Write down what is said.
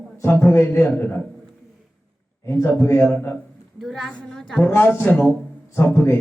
చంపివేయండి అంటున్నాడు. ఏం చంపివేయాలంట? దురాశను. దురాశను చంపివేయాలి.